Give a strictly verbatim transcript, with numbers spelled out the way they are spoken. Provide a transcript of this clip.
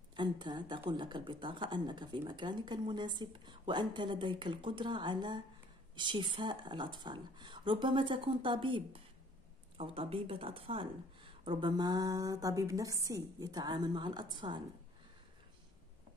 أنت تقول لك البطاقة أنك في مكانك المناسب وأنت لديك القدرة على شفاء الأطفال. ربما تكون طبيب أو طبيبة أطفال، ربما طبيب نفسي يتعامل مع الأطفال.